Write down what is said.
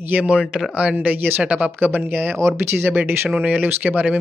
ये monitor and ये setup आपका बन गया है। और भी चीज़ें भी एडिशन होने वाली उसके बारे में।